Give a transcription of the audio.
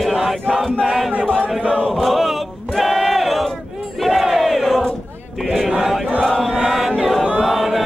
Daylight come and they wanna go home. Day-o, day-o, daylight come and they wanna.